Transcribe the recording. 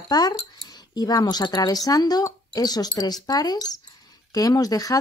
Par y vamos atravesando esos tres pares que hemos dejado.